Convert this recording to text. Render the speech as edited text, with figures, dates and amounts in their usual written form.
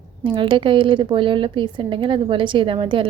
നിങ്ങളുടെ കയ്യിൽ ഇതുപോലെയുള്ള പീസ് ഉണ്ടെങ്കിൽ അതുപോലെ ചെയ്താൽ മതി.